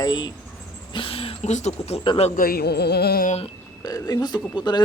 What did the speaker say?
Gusto ko po talaga yun. Gusto ko po talaga.